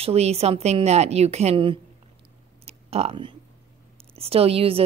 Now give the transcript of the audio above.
Actually something that you can still use.